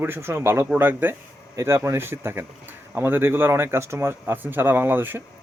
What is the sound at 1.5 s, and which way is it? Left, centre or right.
Speech, right.